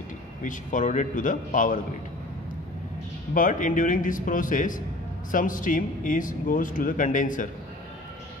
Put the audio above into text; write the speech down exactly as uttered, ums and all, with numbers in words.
Which forwarded to the power grid. But in during this process, some steam is goes to the condenser.